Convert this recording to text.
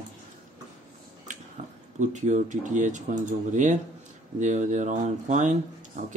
Put your TTH coins over here. They are their own coin. Okay.